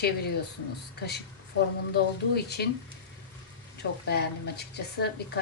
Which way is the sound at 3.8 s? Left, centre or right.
Left.